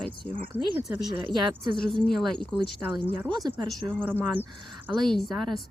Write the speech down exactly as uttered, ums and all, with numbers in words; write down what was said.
Його книги. Це вже я це зрозуміла і коли читала "Ім'я Рози", перший його роман, але і зараз.